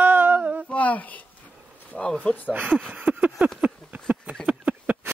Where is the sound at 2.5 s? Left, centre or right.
Right.